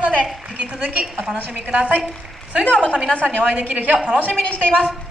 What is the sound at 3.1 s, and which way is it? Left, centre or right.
Speech, left.